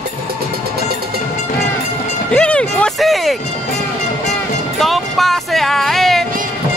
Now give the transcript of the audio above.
Ih, musik. Tompa se ae.